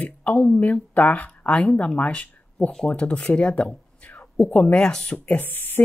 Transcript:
Aumentar ainda mais por conta do feriadão. O comércio é